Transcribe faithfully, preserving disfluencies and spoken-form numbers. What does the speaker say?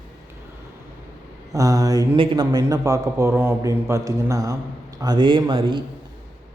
இன்றைக்கி நம்ம என்ன பார்க்க போகிறோம் அப்படின்னு பார்த்தீங்கன்னா, அதே மாதிரி.